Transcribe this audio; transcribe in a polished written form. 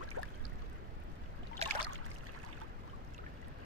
(no speech)